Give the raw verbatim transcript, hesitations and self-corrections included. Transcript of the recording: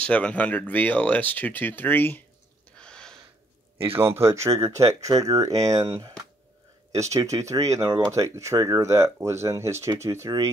seven hundred V L S two two three. He's gonna put a TriggerTech trigger in his two two three, and then we're gonna take the trigger that was in his two two three.